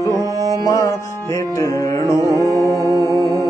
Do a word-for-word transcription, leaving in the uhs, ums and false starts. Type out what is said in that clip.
मा हेटणो।